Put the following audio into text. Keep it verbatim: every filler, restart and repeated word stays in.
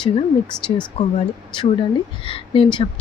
Mix చేసుకోవాలి. చూడండి, నేను చెప్తాను.